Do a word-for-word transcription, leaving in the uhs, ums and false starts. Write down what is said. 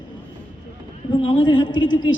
এবং আমাদের হাত থেকে তো।